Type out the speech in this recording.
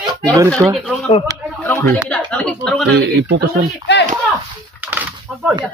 Ganit ko ha. I-focus lang.